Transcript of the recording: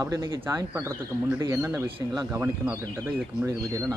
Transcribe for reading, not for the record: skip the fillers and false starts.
அப்படி நீங்கள் ஜாயின் பண்ணுறதுக்கு முன்னாடி என்னென்ன விஷயங்கள்லாம் கவனிக்கணும் அப்படின்றத இதுக்கு முன்னாடி வீடியோவில் நான்